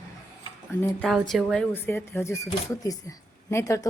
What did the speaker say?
અને તાવ જેવું આવ્યું છે તે હજુ સુધી સૂતી છે, નહીંતર તો.